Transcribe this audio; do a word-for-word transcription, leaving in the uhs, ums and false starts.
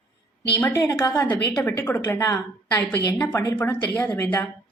நீ மட்டும் எனக்காக அந்த வீட்டை விட்டு கொடுக்கலனா நான் இப்ப என்ன பண்ணிருப்பேனோ தெரியாது வேந்தா.